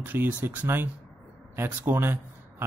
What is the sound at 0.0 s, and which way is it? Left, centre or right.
Speech, right.